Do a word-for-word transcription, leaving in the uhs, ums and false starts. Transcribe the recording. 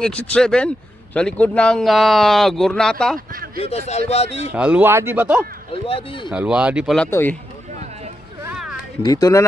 Exit seven sa likod ng uh, Gurnata. Dito sa Alwadi. Alwadi ba to? Alwadi. Alwadi pala to eh. Dito na.